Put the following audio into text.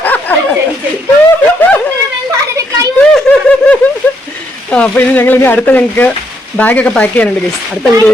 അപ്പൊ ഇനി ഞങ്ങൾ ഇനി അടുത്ത ഞങ്ങൾക്ക് ബാഗൊക്കെ പാക്ക് ചെയ്യാനുണ്ട് ഗൈസ്. അടുത്ത വീഡിയോ.